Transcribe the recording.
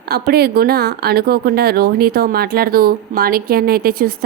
అప్పుడే గుణ అనుకోకుండా రోహిణితో మాట్లాడుతూ మాణిక్యాన్ని అయితే చూస్తాడు.